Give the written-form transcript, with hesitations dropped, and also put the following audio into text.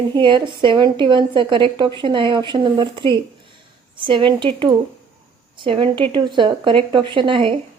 Here 71चं correct option आहे option number 3. 72, 72चं correct option आहे.